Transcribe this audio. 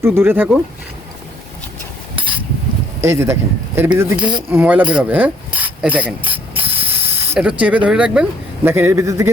একটু দূরে থাকো। এই যে দেখেন, এর ভিতর থেকে কিন্তু ময়লা বেরোবে। হ্যাঁ, এই দেখেন, একটু চেপে ধরে রাখবেন। দেখেন এর ভিতর থেকে।